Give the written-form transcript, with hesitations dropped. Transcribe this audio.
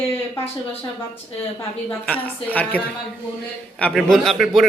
পাশের বাসার বাচ্চা, ভাবির বাচ্চা আছে। আর কে? আর আমার বোনের। আপনার বোনের।